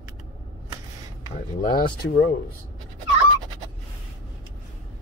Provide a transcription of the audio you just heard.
All right, last two rows.